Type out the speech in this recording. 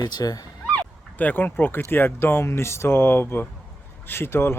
তো এখন প্রকৃতি একদম নিস্তব, শীতল।